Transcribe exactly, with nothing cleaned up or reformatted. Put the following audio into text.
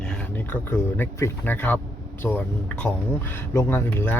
นะฮะนี่ก็คือ Netflix นะครับ ส่วนของโรงงานอื่นแล้ว